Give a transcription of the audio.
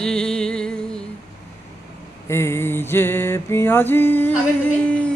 এই যে পেঁয়াজি।